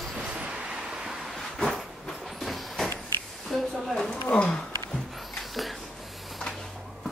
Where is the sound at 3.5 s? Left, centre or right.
Centre.